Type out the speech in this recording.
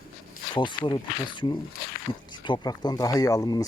Fosfor ve potasyumun bitki topraktan daha iyi alımını.